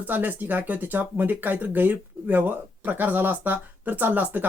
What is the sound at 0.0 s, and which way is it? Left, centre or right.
Speech, right.